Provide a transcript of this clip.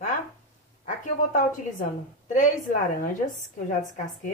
Tá? Aqui eu vou estar utilizando 3 laranjas, que eu já descasquei.